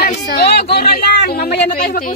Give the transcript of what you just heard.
Go, go na lang. Mamaya na tayo.